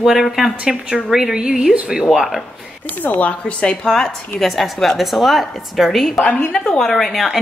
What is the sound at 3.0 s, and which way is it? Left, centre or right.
Speech, left.